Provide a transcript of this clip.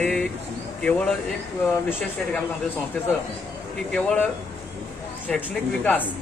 केवळ एक विशेष या ठिकाणी सांगतो संस्थेचं की केवळ शैक्षणिक विकास.